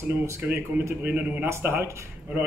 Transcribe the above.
Så nå skal vi komme til Bryne nå neste helg, og da.